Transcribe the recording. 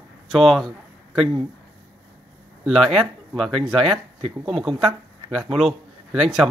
Cho kênh LS và kênh RS thì cũng có một công tắc gạt mono. Thì đánh trầm.